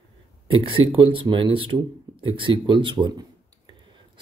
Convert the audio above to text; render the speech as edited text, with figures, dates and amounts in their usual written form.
X equals minus 2, x equals 1.